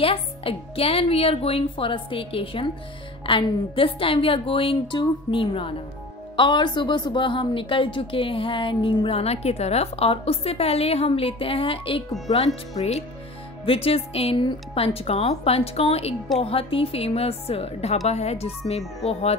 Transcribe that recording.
Yes, again we are going for a staycation and this time we are going to Neemrana. और सुबह सुबह हम निकल चुके हैं नीमराना की तरफ और उससे पहले हम लेते हैं एक brunch break which is in Panchgaon. Panchgaon एक बहुत ही फेमस ढाबा है जिसमें बहुत